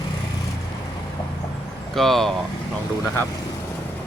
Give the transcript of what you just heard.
ก็ลองดูนะครับ